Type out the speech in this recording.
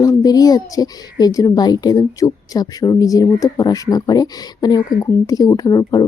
এখন বেরিয়ে যাচ্ছে, এর জন্য বাড়িটা একদম চুপচাপ। সোনু নিজের মতো পড়াশোনা করে, মানে ওকে ঘুম থেকে উঠানোর পর।